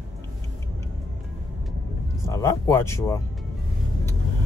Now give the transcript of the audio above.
Ça va quoi, tu vois.